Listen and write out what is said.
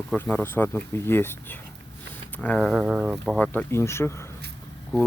Також на розсаднику є багато інших.